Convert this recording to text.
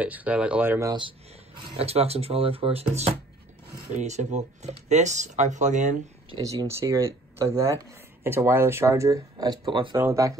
Because I like a lighter mouse. Xbox controller, of course, it's pretty simple. This I plug in, as you can see right like that. It's a wireless charger. I just put my phone on the back.